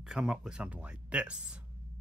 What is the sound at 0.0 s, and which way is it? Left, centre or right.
Speech, centre.